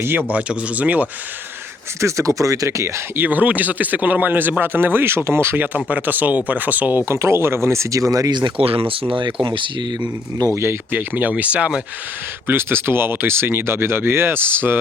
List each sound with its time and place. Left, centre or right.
0.0 s speech: right
0.3 s a man's voice: right
2.0 s speech: right
3.2 s a man's voice: right
5.5 s a man's voice: right
7.0 s speech: right
10.5 s speech: right
10.9 s speech: right
12.5 s speech: right